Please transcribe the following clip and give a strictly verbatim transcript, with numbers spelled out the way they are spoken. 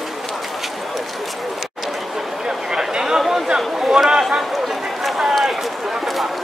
メガホンさん、コーラーさんと組んでください。